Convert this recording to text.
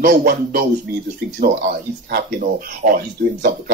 No one who knows me just thinks, you know, he's capping or he's doing something.